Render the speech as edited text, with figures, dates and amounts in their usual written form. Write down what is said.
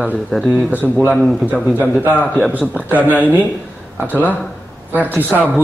Jadi kesimpulan bincang-bincang kita di episode perdana ini adalah Ferdy Sambo.